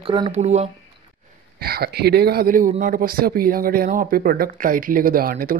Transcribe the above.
කරන්න පුළුවන්. හෙඩර් එක හදලා ඉවර වුණාට පස්සේ අපි ඊළඟට යනවා අපේ ප්‍රොඩක්ට් ටයිටල් එක දාන්න. එතකොට.